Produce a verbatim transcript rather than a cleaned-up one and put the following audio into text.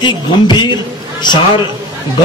गम्भीर सार।